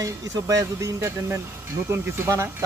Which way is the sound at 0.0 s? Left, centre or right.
Right.